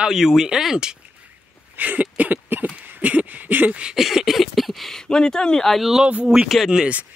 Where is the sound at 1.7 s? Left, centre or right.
Right.